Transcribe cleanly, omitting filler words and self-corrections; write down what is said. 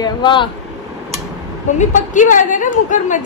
वाह मम्मी पक्की बात है ना, मुकर मत।